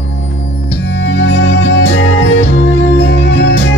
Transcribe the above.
(no speech)